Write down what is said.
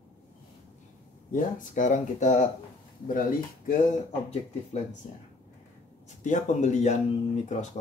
Ya, sekarang kita beralih ke objektif lensnya. Setiap pembelian mikroskop